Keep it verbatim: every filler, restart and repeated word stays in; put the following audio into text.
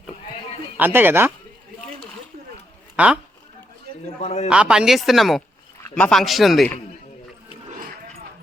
అంతే కదా? ఆ? ఆ, పని చేస్తున్నాము, మా ఫంక్షన్ ఉంది.